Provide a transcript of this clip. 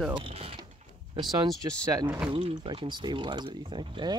So the sun's just setting. Ooh, if I can stabilize it, you think?